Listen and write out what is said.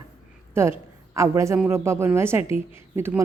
तर आवळ्याचा मुरब्बा बनवायसाठी मी तुम्हाला.